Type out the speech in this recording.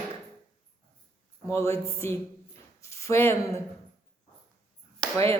Молодці. Фен. Фен.